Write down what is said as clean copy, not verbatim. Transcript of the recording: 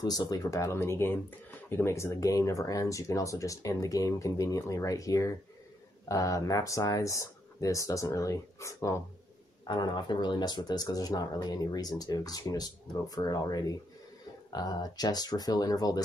Exclusively for Battle Minigame. You can make it so the game never ends. You can also just end the game conveniently right here. Map size, this doesn't really, well, I don't know, I've never really messed with this because there's not really any reason to, because you can just vote for it already. Chest refill interval, this